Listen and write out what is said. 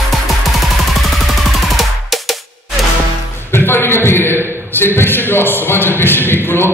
Per farvi capire, se il pesce grosso mangia il pesce piccolo,